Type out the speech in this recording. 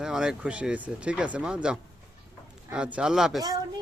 অনেক খুশি হয়েছে। ঠিক আছে মা, যাও। আচ্ছা, আল্লাহ হাফেজ।